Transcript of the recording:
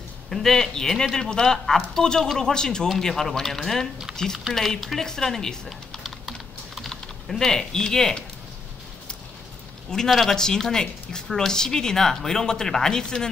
근데 얘네들보다 압도적으로 훨씬 좋은 게 바로 뭐냐면은 display flex라는 게 있어요. 근데 이게 우리나라 같이 인터넷 익스플로러 11이나 뭐 이런 것들을 많이 쓰는